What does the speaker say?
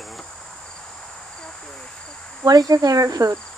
What is your favorite food?